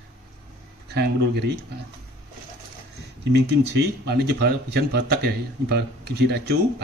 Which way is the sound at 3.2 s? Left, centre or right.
Right.